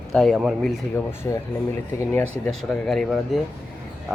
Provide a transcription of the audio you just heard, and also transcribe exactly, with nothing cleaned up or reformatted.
তাই আমার মিল থেকে অবশ্যই এখানে মিলের থেকে নিয়ে আসছি দেড়শো টাকা গাড়ি ভাড়া দিয়ে।